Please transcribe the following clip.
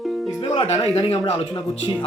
ইস্টবেঙ্গল আর Diana ইদানিং আমরা আলোচনা করছি।